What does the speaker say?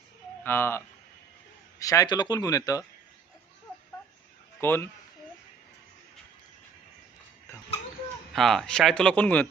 हां, शाळेत तुला कोण घेऊन येतं? कोण? हां, शाळेत तुला कोण घेऊन येतं?